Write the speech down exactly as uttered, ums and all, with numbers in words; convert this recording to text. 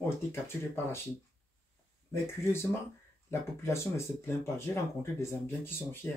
Ont été capturés par la Chine. Mais curieusement, la population ne se plaint pas. J'ai rencontré des Zambiens qui sont fiers.